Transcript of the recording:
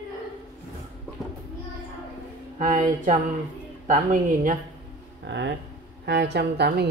280.000 nhá. Đấy, 280.000.